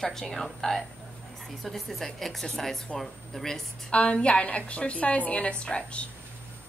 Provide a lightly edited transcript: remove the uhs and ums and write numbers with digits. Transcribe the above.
Stretching out that. I see. So this is an exercise for the wrist. Yeah, an exercise and a stretch.